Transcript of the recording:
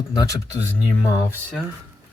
Начебто знімався.